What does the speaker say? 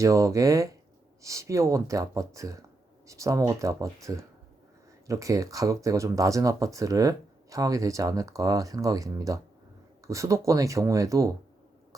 지역에 12억 원대 아파트, 13억 원대 아파트, 이렇게 가격대가 좀 낮은 아파트를 향하게 되지 않을까 생각이 듭니다. 그 수도권의 경우에도.